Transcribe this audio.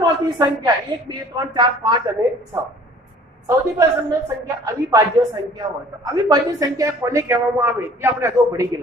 આવતી સંખ્યા 1, 2, 3, 4, 5 અને 6. સૌથી પહેલા સંખ્યા અવિભાજ્ય સંખ્યા હોય તો અવિભાજ્ય સંખ્યા કોને કહેવામાં આવે એ આપણે અગાઉ ભણી ગયેલા.